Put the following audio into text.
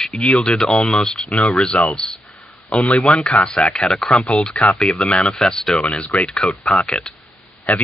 Yielded almost no results. Only one Cossack had a crumpled copy of the manifesto in his greatcoat pocket. "Have